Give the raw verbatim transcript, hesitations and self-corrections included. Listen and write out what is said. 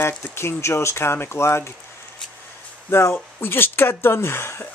Back to King Joe's Comic Log. Now, we just got done.